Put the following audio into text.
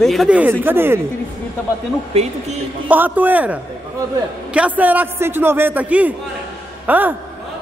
Cadê ele? Cadê ele? Ele tá batendo o peito que... Ô, Ratoeira! Quer acelerar com 190 aqui? Hã?